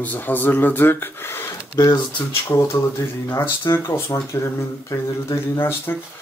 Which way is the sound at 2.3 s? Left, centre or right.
Left.